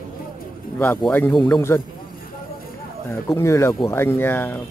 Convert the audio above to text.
Và của anh Hùng Nông Dân, cũng như là của anh.